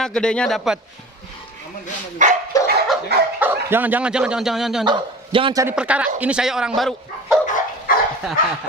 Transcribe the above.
Gedenya dapat. Jangan, jangan, jangan, jangan, jangan, jangan, jangan. Jangan cari perkara. Ini saya orang baru.